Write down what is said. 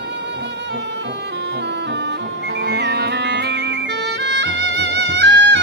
(no speech)